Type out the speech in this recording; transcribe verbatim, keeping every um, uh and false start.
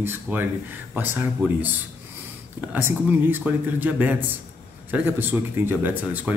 Escolhe passar por isso. Assim como ninguém escolhe ter diabetes. Será que a pessoa que tem diabetes, ela escolhe